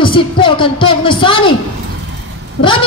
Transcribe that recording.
Sit pawh kan tawk nasa a ni. Ram.